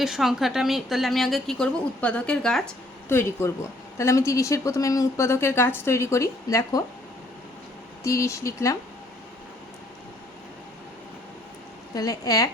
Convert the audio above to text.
সংখ্যাটা আমি তাহলে আমি আগে কি করব, উৎপাদকের গাছ তৈরি করব। তাহলে আমি 30-এর প্রথমে আমি উৎপাদকের গাছ তৈরি করি। দেখো 30 লিখলাম, তাহলে 1।